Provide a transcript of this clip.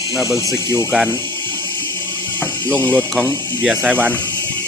มาเบิ่ง skill การ ลงรถของเบียร์สายหวาน